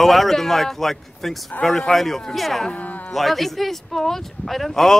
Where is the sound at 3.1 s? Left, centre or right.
Centre.